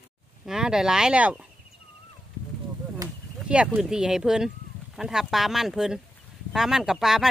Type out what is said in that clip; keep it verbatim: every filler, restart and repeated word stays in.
อ่าได้หลายแล้ว เคลียร์พื้นที่ให้เพิ่นมันทับปลามันเพิ่น ปลามันกับปลามัน